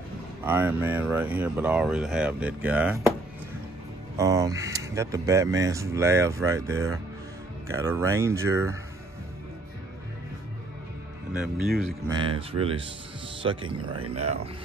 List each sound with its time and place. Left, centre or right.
0.5 s speech: centre
4.2 s speech: centre
11.3 s speech: centre
12.2 s speech: centre